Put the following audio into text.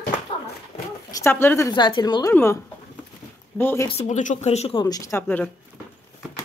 Tamam. Kitapları da düzeltelim, olur mu? Bu hepsi burada çok karışık olmuş kitapların.